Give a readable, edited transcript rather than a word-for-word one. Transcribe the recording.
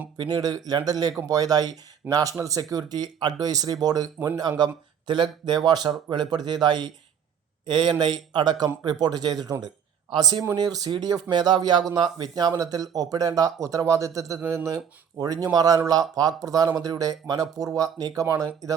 പിന്നീട് ലണ്ടനിലേക്കും പോയതായി national security advisory board മുൻ അംഗം തിലക് ദേവാഷർ വെളിപ്പെടുത്തിയതായി ANI അടക്കം റിപ്പോർട്ട് ചെയ്തിട്ടുണ്ട്. അസീം മുനീർ CDF മേധാവിയാകുന്ന വിജ്ഞാപനത്തിൽ ഒപ്പിടേണ്ട ഉത്തരവാദിത്തത്തിൽ നിന്ന് ഒഴിഞ്ഞുമാറാനുള്ള പാക് പ്രധാനമന്ത്രിയുടെ മനഃപൂർവ്വ നീക്കമാണ്.